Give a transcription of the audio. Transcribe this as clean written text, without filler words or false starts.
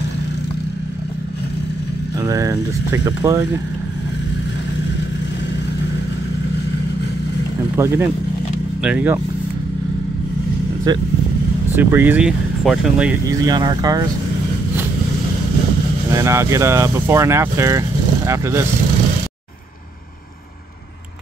And then just take the plug and plug it in. There you go. That's it. Super easy. Fortunately, easy on our cars. And then I'll get a before and after after this.